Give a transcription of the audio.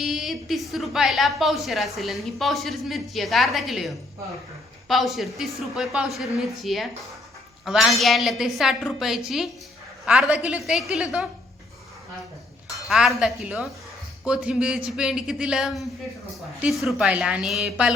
ही 30 रुपयाला पावशेर असेल आणि ही पावशेरच मिरची आहे का अर्धा किलो आहे? पावशेर 30 रुपये पावशेर मिरची आहे. वांगी आणल्या ते 60 रुपयाची अर्धा किलो का 1 किलो तो? अर्धा किलो. कोथिंबीरची पेंडी कितीला? 30 रुपयाला. आणि पालक.